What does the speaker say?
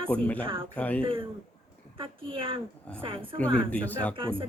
กลไม่ละ ใช้ ตะเกียง แสงส เครื่องดนตรีสากล